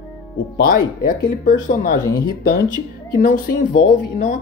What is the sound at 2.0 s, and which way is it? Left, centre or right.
Speech, centre.